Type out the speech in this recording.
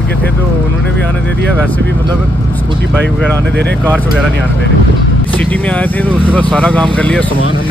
के थे तो उन्होंने भी आने दे दिया। वैसे भी मतलब स्कूटी बाइक वगैरह आने दे रहे हैं, कार्स वगैरह नहीं आने दे रहे। सिटी में आए थे तो उसके बाद सारा काम कर लिया, सामान हमने।